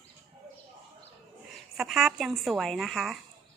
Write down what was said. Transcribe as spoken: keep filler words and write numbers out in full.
สภาพยังสวยนะคะ